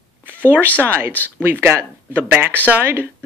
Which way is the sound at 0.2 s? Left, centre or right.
Right.